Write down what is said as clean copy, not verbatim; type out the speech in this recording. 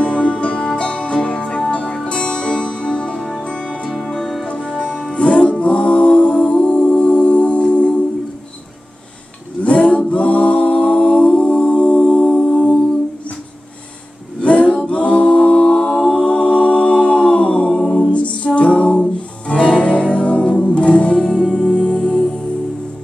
Little bones, little bones, little bones, don't fail me.